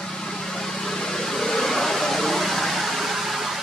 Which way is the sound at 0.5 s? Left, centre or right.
Centre.